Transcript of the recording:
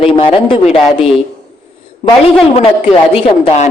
மறந்து விடாதே. வழிகள் உனக்கு அதிகம்தான்.